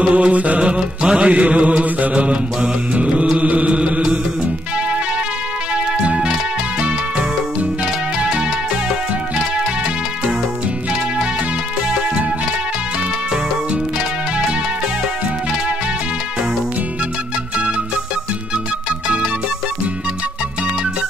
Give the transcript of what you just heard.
മതിരോത്സവം വന്നു.